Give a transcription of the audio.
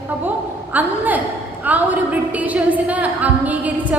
അപ്പോൾ അന്ന് ആ ഒരു ബ്രിട്ടീഷേഴ്സിനെ അംഗീകരിച്ച